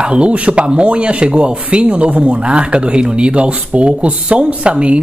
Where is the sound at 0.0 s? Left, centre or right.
Right.